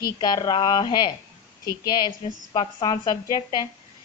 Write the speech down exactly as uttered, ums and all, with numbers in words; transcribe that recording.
कर रहा है, ठीक है। इसमें पाकिस्तान सब्जेक्ट है।